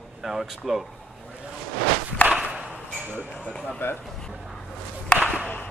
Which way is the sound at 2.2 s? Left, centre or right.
Left.